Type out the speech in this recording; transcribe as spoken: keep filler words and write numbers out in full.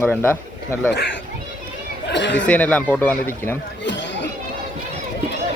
ரெண்டா நல்ல டிசைன் எல்லாம் போட்டு வந்து விற்கணும்.